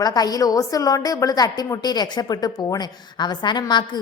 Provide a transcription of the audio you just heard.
ഇവളെ കയ്യിൽ ഓസുള്ളോണ്ട് ഇവള് തട്ടിമുട്ടി രക്ഷപ്പെട്ട് പോണ്. അവസാനം ഉമ്മാക്ക്.